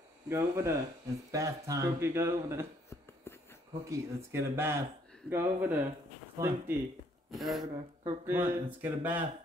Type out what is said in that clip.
Go over there. It's bath time. Cookie, go over there. Cookie, let's get a bath. Go over there. Come on. Stinky. Go over there. Cookie. Come on, let's get a bath.